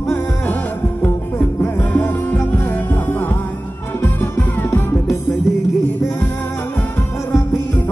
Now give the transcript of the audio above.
แม่ อกเป็นแผลรักแม่กลับไป แต่เด็กไปดีขี้แม่ รักพี่